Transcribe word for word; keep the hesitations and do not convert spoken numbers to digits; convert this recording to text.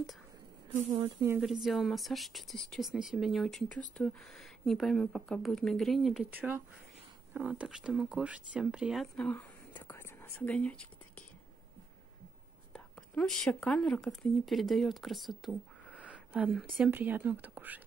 Вот, мне, говорит, сделал массаж, что-то, если честно, себя не очень чувствую. Не пойму, пока будет мигрень или что. Вот, так что мы кушать, всем приятного. Такой вот у нас огонечки такие. Вот так вот. Ну, вообще камера как-то не передает красоту. Ладно, всем приятного, кто кушает.